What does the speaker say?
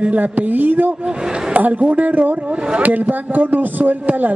El apellido, algún error, que el banco no suelta la